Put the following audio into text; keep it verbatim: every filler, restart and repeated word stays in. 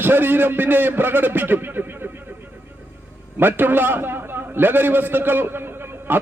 ശരീരം പിന്നെയും പ്രകടിപ്പിക്കും. മറ്റുള്ള ലഹരി വസ്തുക്കൾ.